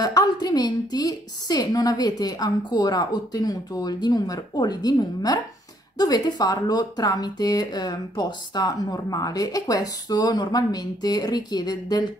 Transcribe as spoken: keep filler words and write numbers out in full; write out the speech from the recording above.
Altrimenti, se non avete ancora ottenuto il D-Nummer o l'I D-Nummer, dovete farlo tramite eh, posta normale e questo normalmente richiede del